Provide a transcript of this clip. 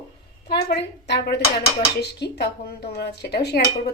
তারপরে তো জানো প্রসেস কি, তখন তোমরা সেটাও শেয়ার করবো।